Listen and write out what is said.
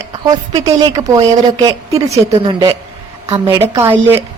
ഹോസ്പിറ്റലിലേക്ക് പോയവരൊക്കെ തിരിച്ചെത്തുന്നുണ്ട്. അമ്മയുടെ കാലില്